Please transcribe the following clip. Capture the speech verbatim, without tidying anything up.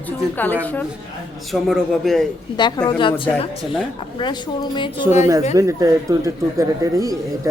Collection. সময়ের অভাবে দেখানো যাচ্ছে না। যাচ্ছে না। আপনারা শোরুমে চলে আসবেন। শোরুমে আসবেন। এটা টোয়েন্টি টু ক্যারেটেরই এটা।